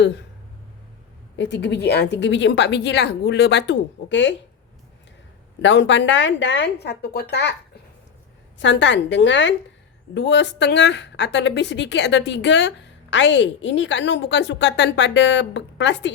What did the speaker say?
Tiga biji, ah, tiga biji, empat biji lah gula batu, okey. Daun pandan dan satu kotak santan dengan 2.5 atau lebih sedikit atau 3 air. Ini Kak Noh bukan sukatan pada plastik.